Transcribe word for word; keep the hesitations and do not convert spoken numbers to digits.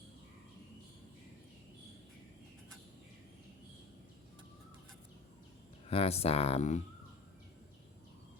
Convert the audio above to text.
ห้าสาม